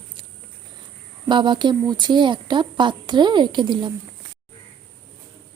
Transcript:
বাবাকে মুছিয়ে একটা পাত্রে রেখে দিলাম।